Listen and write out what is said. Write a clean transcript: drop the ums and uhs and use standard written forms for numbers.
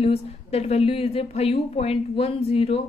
That value is a 5.10.